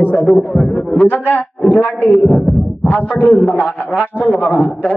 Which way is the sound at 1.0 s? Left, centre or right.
Left.